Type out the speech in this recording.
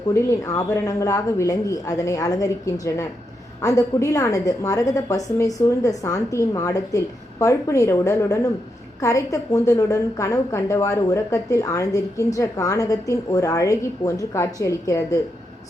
குடிலின் ஆபரணங்களாக விளங்கி அதனை அலங்கரிக்கின்றன. அந்த குடிலானது மரகத பசுமை சூழ்ந்த சாந்தியின் மாடத்தில் பழுப்பு நிற உடலுடனும் கரைத்த கூந்தலுடனும் கனவு கண்டவாறு உறக்கத்தில் ஆழ்ந்திருக்கின்ற கானகத்தின் ஒரு அழகி போன்று காட்சியளிக்கிறது.